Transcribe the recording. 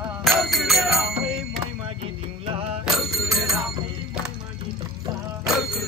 है मै मागिदिउँला, है मै मागिदिउँला।